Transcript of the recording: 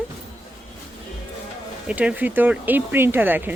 এটার ভিতর এই প্রিন্টটা দেখেন।